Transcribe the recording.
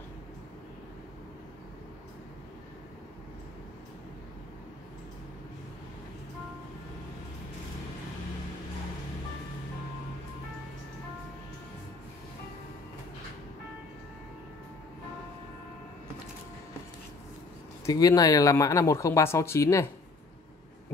Thì viên này là mã là 10369 này.